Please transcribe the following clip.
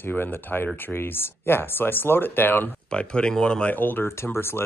to in the tighter trees. Yeah, so I slowed it down by putting one of my older Timbersled